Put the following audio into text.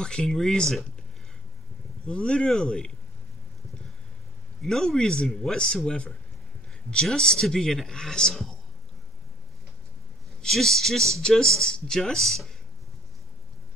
Fucking reason. Literally. No reason whatsoever. Just to be an asshole. Just.